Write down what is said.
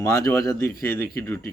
মাছ ভাজা দিয়ে খেয়ে দেখি রুটি।